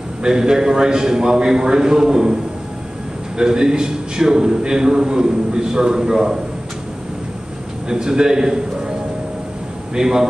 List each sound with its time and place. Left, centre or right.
0.2 s a man's voice: right
3.3 s a man's voice: right
7.9 s a man's voice: right
9.9 s a man's voice: right